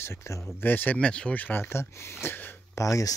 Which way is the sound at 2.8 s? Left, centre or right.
Left.